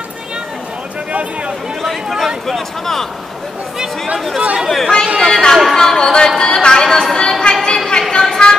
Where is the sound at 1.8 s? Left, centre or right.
Centre.